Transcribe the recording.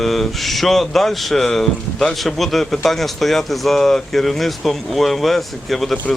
Що далі? Далі буде питання стояти за керівництвом УМВС, яке буде.